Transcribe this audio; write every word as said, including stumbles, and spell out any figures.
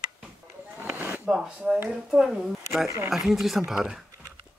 Basta, dai, hai rotto la minchia. Dai, hai finito di stampare.